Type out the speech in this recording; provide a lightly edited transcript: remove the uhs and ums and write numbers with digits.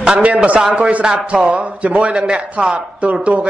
អត់មានប្រសងអង្គុយស្ដាប់ធម៌ជាមួយនឹងអ្នកថតទូរទស្សន៍។